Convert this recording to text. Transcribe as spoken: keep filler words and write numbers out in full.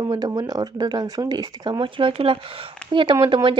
Teman-teman order langsung di Istiqamah Cula-Cula. Oh ya teman-teman.